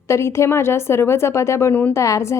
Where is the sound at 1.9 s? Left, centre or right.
Left.